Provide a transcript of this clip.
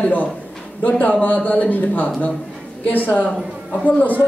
န့ၣ်ဒီး ဒီးတၢ်မၤအသးလၢနံၤတဖၣ် ကဲစၢ် အဃိလီၤဆီ